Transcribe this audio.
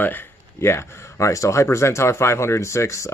Yeah. All right, so Hyper Zentar 506.